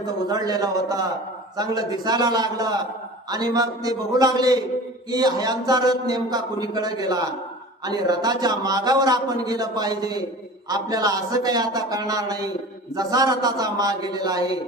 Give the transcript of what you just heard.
उजळलेला होता, चांगलं दिसायला लागलं. आणि मग ते बघू लागले की ह्यांचा रथ नेमका कुणीकडे गेला आणि रथाच्या मागावर आपण गेलं पाहिजे. आपल्याला असं काही आता कळणार नाही, जसा रथाचा माग गेलेला आहे.